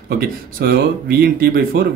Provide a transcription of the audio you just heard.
Okay, so V in T by 4.